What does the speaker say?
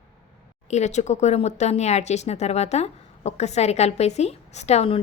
ఇలా చుక్కకూర మొత్తాన్ని యాడ్ చేసిన తర్వాత ఒక్కసారి కలిపేసి స్టవ్ నుండి.